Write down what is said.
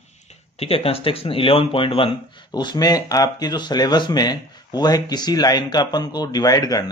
ठीक है, कंस्ट्रक्शन 11.1, तो उसमें आपके जो सिलेबस में वो है किसी लाइन का अपन को डिवाइड करना।